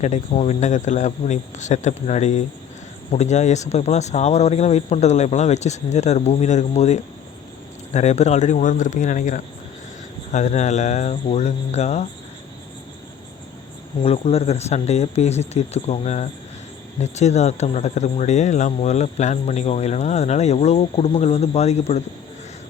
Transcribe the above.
கிடைக்கும் விண்ணகத்தில். நீ செத்த பின்னாடி முடிஞ்சால் ஏசப்பா இப்போலாம் சாவர வரைக்கும்லாம் வெயிட் பண்ணுறதில்ல, இப்போலாம் வச்சு செஞ்சிடறாரு பூமியில் இருக்கும்போதே. நிறைய பேர் ஆல்ரெடி உணர்ந்திருப்பீங்கன்னு நினைக்கிறேன். அதனால் ஒழுங்காக உங்களுக்குள்ளே இருக்கிற சண்டையை பேசி தீர்த்துக்கோங்க. நிச்சயதார்த்தம் நடக்கிறதுக்கு முன்னாடியே எல்லாம் முதல்ல பிளான் பண்ணிக்கோங்க. இல்லைனா அதனால் எவ்வளவோ குடும்பங்கள் வந்து பாதிக்கப்படுது.